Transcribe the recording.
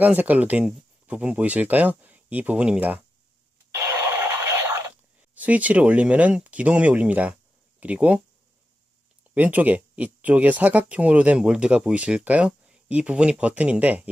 빨간 색깔로 된 부분 보이실까요? 이 부분입니다. 스위치를 올리면은 기동음이 울립니다. 그리고 왼쪽에 이쪽에 사각형으로 된 몰드가 보이실까요? 이 부분이 버튼인데.